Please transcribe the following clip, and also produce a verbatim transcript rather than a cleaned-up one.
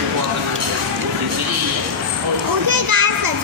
我可以。